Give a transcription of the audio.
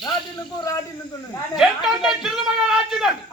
ராட்டினுக்கும் ராட்டினுக்கும். என் தந்தை திருமகராஜிதன்.